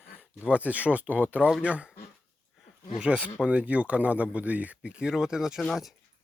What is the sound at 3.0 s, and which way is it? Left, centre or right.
Speech, right.